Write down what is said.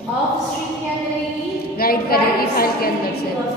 Of stream क्या करेगी? Right करेगी फाइल के अंदर से।